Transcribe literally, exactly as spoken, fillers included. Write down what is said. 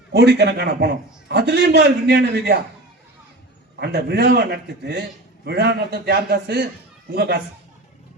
கோடிக்கணக்கான பணம். அதுலயும் பாரு விஞ்ஞான ரீதியா அந்த விழாவை நடத்திட்டு, விழா நடத்துறது யார் காசு? உங்க காசு.